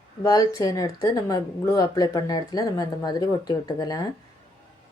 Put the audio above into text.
பால் chain எடுத்து நம்ம clue apply பண்ண இடத்துல நம்ம இந்த மாதிரி ஒட்டி விட்டுக்கலாம்.